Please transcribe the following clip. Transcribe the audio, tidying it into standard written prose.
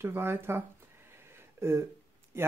Weiter. Ja.